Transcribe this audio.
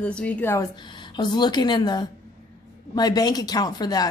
This week I was looking in my bank account for that.